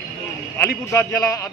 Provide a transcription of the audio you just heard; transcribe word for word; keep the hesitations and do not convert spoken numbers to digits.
আলিপুরদুয়ার জেলা।